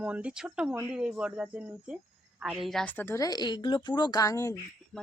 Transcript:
মন্দির, ছোট্ট মন্দির এই বটগাছের নিচে। আর এই রাস্তা ধরে এইগুলো পুরো গাঙে।